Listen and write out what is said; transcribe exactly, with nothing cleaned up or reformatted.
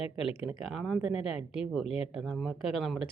കളിക്കുന്നത് കാണാൻ തന്നെ ഒരു അടിപൊളിയാട്ടോ. നമുക്കൊക്കെ നമ്മുടെ.